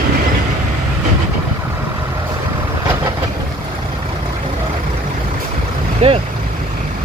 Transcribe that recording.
Sir.